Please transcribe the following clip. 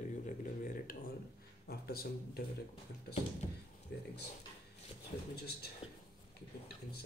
You regular wear it or after some wearings. So let me just keep it inside.